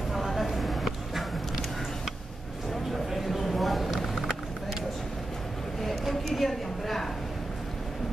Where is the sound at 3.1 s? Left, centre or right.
Centre.